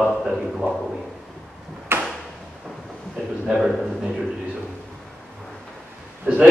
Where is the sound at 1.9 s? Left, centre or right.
Right.